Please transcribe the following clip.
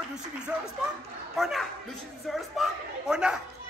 Do she deserve a spot or not? Do she deserve a spot or not?